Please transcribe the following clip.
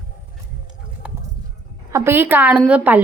അപ്പോൾ ഈ കാണുന്നത്.